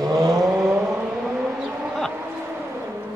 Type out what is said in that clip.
Huh.